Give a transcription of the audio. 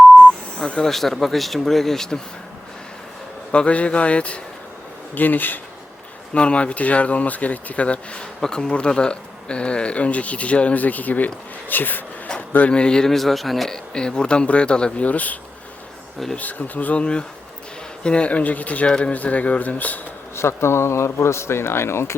Arkadaşlar, bagaj için buraya geçtim. Bagajı gayet geniş. Normal bir ticarette olması gerektiği kadar. Bakın, burada da önceki ticarimizdeki gibi çift bölmeli yerimiz var. Hani buradan buraya da alabiliyoruz. Öyle bir sıkıntımız olmuyor. Yine önceki ticaretimizde de gördüğümüz saklama alanı var. Burası da yine aynı 10.